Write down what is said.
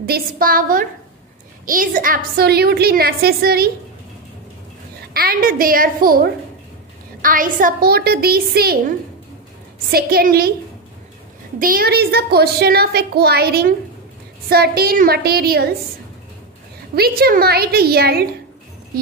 This power is absolutely necessary and therefore I support the same. Secondly, there is the question of acquiring certain materials which might yield